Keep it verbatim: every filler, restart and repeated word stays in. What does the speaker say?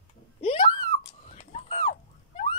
No! No!